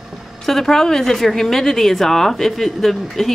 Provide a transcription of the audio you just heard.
So the problem is if your humidity is off, if the